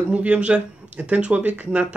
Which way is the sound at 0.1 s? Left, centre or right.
Right.